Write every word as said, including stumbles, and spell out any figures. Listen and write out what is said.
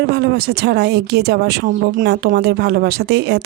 ভালোবাসা ছাড়া এগিয়ে যাওয়া সম্ভব না। তোমাদের ভালোবাসাতেই এত।